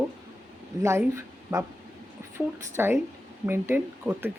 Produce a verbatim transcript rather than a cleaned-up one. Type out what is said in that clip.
Life বা food style maintain করতে।